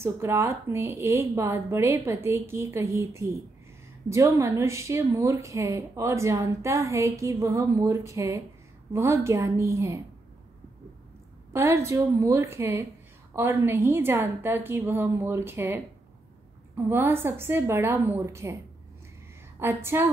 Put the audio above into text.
सुकरात ने एक बात बड़े पते की कही थी, जो मनुष्य मूर्ख है और जानता है कि वह मूर्ख है वह ज्ञानी है, पर जो मूर्ख है और नहीं जानता कि वह मूर्ख है वह सबसे बड़ा मूर्ख है। अच्छा।